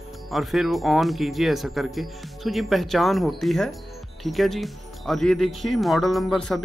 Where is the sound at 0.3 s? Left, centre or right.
Centre.